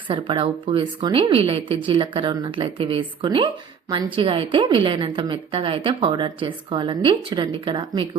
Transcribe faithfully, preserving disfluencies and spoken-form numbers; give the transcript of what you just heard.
సరిపడా ఉప్పు వేసుకొని, వీలైతే జీలకర్ర ఉన్నట్లయితే వేసుకొని మంచిగా అయితే వీలైనంత మెత్తగా అయితే పౌడర్ చేసుకోవాలండి. చూడండి, ఇక్కడ మీకు.